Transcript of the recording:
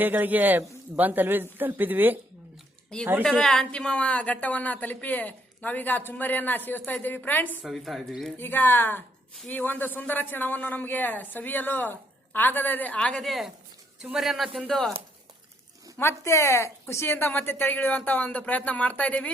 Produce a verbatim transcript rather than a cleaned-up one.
ಗುಹೆಗಳಿಗೆ ಬಂದ್ ತಲುಪಿ ತಲುಪಿದ್ವಿ. ಈ ಗುಡ್ಡದ ಅಂತಿಮ ಘಟ್ಟವನ್ನ ತಲುಪಿ ನಾವೀಗ ಚುಮ್ಮರಿಯನ್ನ ಸೇವಿಸ್ತಾ ಇದ್ದೀವಿ ಫ್ರೆಂಡ್ಸ್. ಸವಿತಾ ಇದೀವಿ. ಈಗ ಈ ಒಂದು ಸುಂದರ ಕ್ಷಣವನ್ನು ನಮಗೆ ಸವಿಯಲು ಆಗದೆ ಆಗದೆ ಚುಮ್ಮರಿಯನ್ನ ತಿಂದು ಮತ್ತೆ ಖುಷಿಯಿಂದ ಮತ್ತೆ ತೆಳಗಿಳಿಯುವಂತ ಒಂದು ಪ್ರಯತ್ನ ಮಾಡ್ತಾ ಇದ್ದೀವಿ.